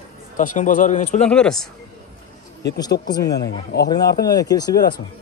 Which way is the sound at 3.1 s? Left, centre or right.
Centre.